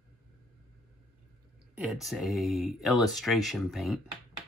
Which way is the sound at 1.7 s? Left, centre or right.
Centre.